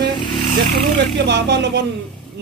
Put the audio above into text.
যে কোনো ব্যক্তি বাবা লবণ।